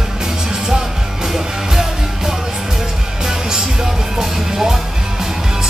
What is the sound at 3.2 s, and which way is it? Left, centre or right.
Music, centre.